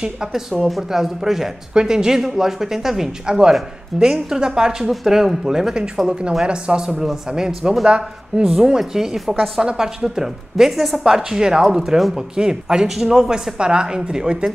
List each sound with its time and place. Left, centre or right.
0.0 s speech: centre
6.4 s speech: right
7.0 s speech: centre
9.6 s speech: centre
13.6 s speech: right